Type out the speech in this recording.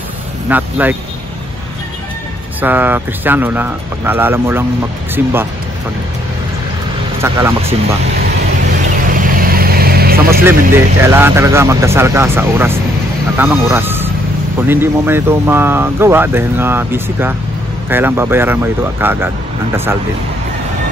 Not like sa Kristiyano na pag naalala mo lang magsimba, saka lang magsimba. Sa Muslim, hindi. Kailangan talaga magdasal ka sa oras, na tamang oras. Kung hindi mo man ito magawa dahil nga busy ka, kailangan babayaran mo ito kaagad ng dasal din.